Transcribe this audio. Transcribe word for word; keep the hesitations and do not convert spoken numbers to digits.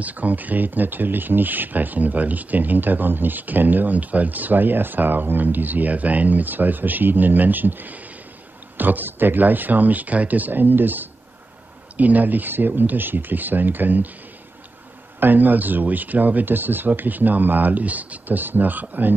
Konkret natürlich nicht sprechen, weil ich den Hintergrund nicht kenne und weil zwei Erfahrungen, die Sie erwähnen, mit zwei verschiedenen Menschen, trotz der Gleichförmigkeit des Endes innerlich sehr unterschiedlich sein können. Einmal so, ich glaube, dass es wirklich normal ist, dass nach einem